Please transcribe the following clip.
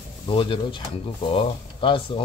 노즐을 잠그고 가스.